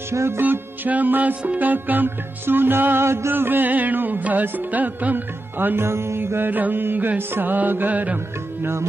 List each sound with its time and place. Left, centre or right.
0.1 s music: right
0.4 s music: right